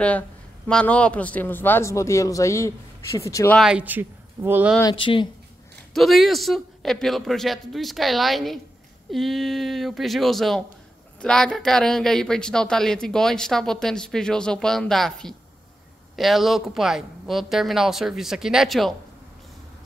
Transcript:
Manoplas, temos vários modelos aí, shift light, volante. Tudo isso é pelo projeto do Skyline e o PGOzão. Traga caranga aí pra gente dar o talento, igual a gente tá botando esse PGOzão pra andar, fi. É louco, pai. Vou terminar o serviço aqui, né, tião?